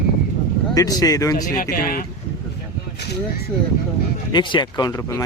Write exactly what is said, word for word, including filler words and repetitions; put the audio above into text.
दीडशे, दोनशे, किती मागितले? एकशे एक्कावन्न रुपये.